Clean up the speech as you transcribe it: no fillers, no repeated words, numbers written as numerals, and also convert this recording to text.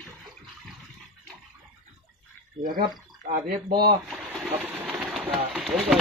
นี่นะครับ อาจเฮ็ดบ่อครับ ผมก็